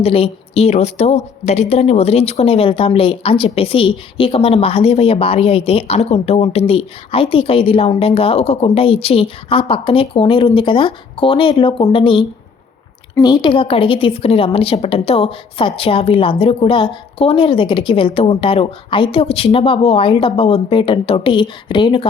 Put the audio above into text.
ఉందిలే, ఈ రోజుతో దరిద్రాన్ని వదిలించుకునే వెళ్తాంలే అని చెప్పేసి ఇక మన మహదేవయ్య భార్య అయితే అనుకుంటూ ఉంటుంది. అయితే ఇక ఇది ఇలా ఉండంగా ఒక కుండ ఇచ్చి ఆ పక్కనే కోనేరు ఉంది కదా, కోనేరులో కుండని నీట్గా కడిగి తీసుకుని రమ్మని చెప్పడంతో సత్య వీళ్ళందరూ కూడా కోనేరు దగ్గరికి వెళ్తూ ఉంటారు. అయితే ఒక చిన్న బాబు ఆయిల్ డబ్బా వంపేయటంతో రేణుక.